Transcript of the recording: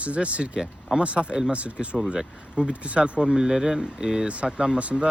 Size sirke ama saf elma sirkesi olacak. Bu bitkisel formüllerin saklanmasında.